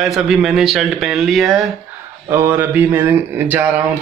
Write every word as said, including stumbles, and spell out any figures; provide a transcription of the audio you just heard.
अभी मैंने शर्ट पहन लिया है और अभी मैं जा रहा हूँ।